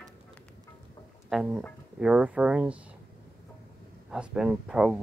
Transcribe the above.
And Eurofurence has been